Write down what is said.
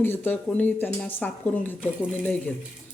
घेतं, कोणी त्यांना साफ करून घेतं, कोणी नाही घेत.